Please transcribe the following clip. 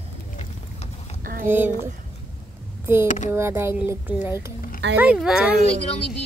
This is what I look like. Bye bye. They could only be.